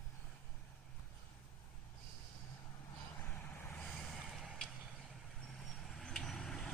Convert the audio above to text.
(no speech)